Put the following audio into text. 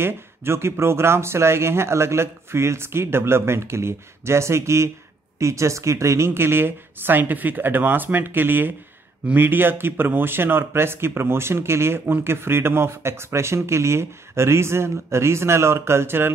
जो कि प्रोग्राम्स चलाए गए हैं अलग अलग फील्ड्स की डेवलपमेंट के लिए, जैसे कि टीचर्स की ट्रेनिंग के लिए, साइंटिफिक एडवांसमेंट के लिए, मीडिया की प्रमोशन और प्रेस की प्रमोशन के लिए, उनके freedom of expression के लिए, रीजनल और कल्चरल।